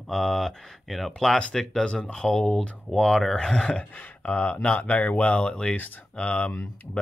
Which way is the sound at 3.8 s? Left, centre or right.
Left.